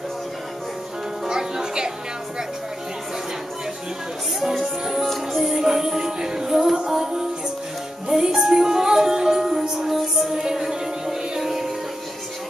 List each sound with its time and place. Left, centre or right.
1.2 s music: centre
4.4 s music: centre
5.5 s music: centre